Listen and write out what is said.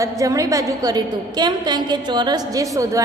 જમણી બાજુ કર્યું હતું. કેમ? કારણ કે ચોરસ જે શોધવા.